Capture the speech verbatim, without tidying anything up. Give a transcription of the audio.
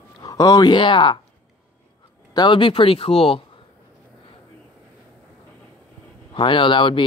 Oh yeah! That would be pretty cool. I know, that would be.